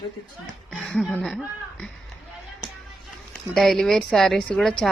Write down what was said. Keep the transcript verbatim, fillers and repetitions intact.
తెచ్చింది. అవునా? Daily wear saris కూడా చాలా.